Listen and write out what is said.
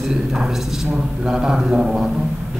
D'investissement de la part des laboratoires.